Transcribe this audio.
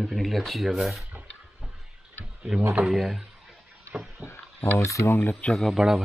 पीने के लिए अच्छी जगह है, रिमोट एरिया है। और सिवांग लेप्चा का बड़ा।